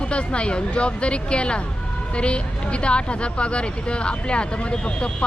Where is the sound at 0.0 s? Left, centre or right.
Left.